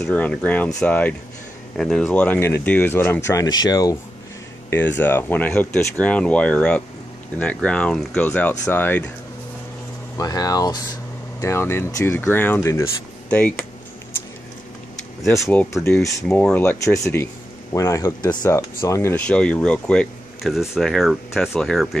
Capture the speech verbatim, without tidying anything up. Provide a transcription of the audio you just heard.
On the ground side, and then is what I'm gonna do is what I'm trying to show is uh, when I hook this ground wire up and that ground goes outside my house down into the ground into stake, this will produce more electricity when I hook this up. So I'm gonna show you real quick because this is a hair Tesla hairpin.